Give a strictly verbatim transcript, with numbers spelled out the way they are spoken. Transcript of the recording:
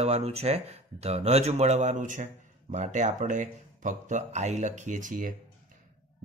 મળવાનું છે? ધન જ મળવાનું છે. માટે આપણે ફક્ત આઈ લખીએ છીએ.